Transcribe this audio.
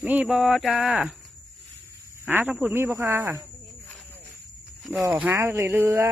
มีบอจ้า หาทั้งผุดมีบอค่ะ บ่หาเรื่